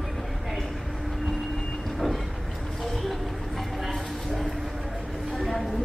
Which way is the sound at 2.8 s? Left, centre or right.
Centre.